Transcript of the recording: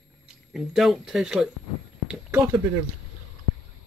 It don't taste like... It's got a bit of